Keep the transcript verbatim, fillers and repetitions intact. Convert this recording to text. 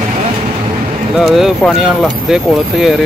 അല്ല, അത് പണിയാണല്ലോ. ഇതേ കുളത്ത് കയറി.